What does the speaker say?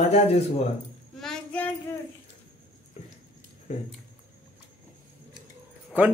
ମାଜା juice ball. ମାଜା juice. କଣ?